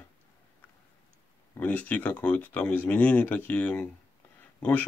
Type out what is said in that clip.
Внести какое-то там изменения такие. Ну, в общем,